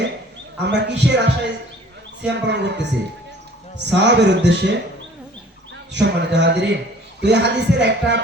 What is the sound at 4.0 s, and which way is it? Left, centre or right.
Speech, right.